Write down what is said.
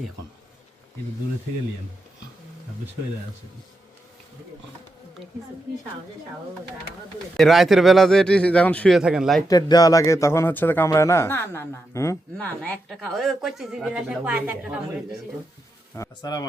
এখন একটু দূরে থেকে নিয়েন, আপনি সরে আসেন। রাতের বেলা যে এটি যখন শুয়ে থাকেন লাইট টাইট দেওয়া লাগে, তখন হচ্ছে যে কামড়ায় না? না না না। হুম? না না, একটা ওই করছি যে গিলাসে পায়ে একটা কামড়ে দিছিল। আসসালামু।